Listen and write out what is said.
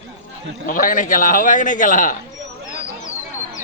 হবে নাই খেলা, হবে নাই খেলা।